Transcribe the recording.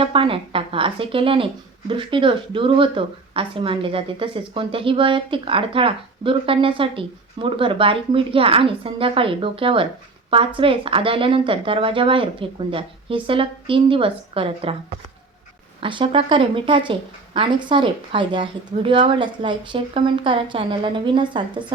पाण्यात टाका. असे केल्याने दृष्टीदोष दूर होतो असे मानले जाते. तसेच कोणत्याही वैयक्तिक अडथळा दूर करण्यासाठी मूठभर बारीक मीठ घ्या आणि संध्याकाळी डोक्यावर 5 वेळेस आदळल्यानंतर दरवाजाबाहेर फेकून द्या. हे सलग 3 दिवस करत राहा. अशा प्रकारे मिठाचे अनेक सारे फायदे आहेत. व्हिडिओ आवडल्यास like, share, comment करा. चॅनलला नवीन असाल तर.